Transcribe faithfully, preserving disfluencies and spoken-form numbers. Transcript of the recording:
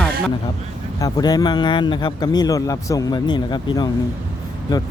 นะครับ ถ้าผู้ใดมางานนะครับ ก็มีรถรับส่งแบบนี้แหละครับพี่น้องนี่ รถ